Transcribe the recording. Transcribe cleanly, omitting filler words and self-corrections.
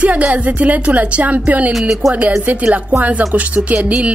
Gazeti letu la Champion lilikuwa gazeti la kwanza kushtukia dili.